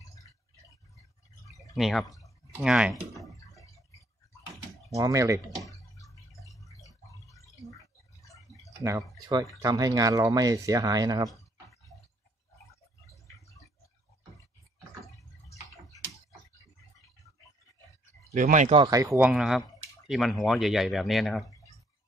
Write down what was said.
นี่ครับ ง่าย หัวแม่เหล็ก นะครับ ช่วยทำให้งานเราไม่เสียหายนะครับ หรือไม่ก็ไขควงนะครับ ที่มันหัวใหญ่ๆแบบนี้นะครับ